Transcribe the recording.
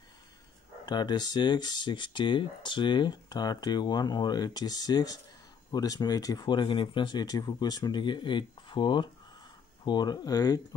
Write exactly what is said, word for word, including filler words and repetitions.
Thirty six, sixty three, thirty one और eighty six और इसमें एटी four है कि नहीं friends? Eighty four को इसमें देखिए eight four four eight.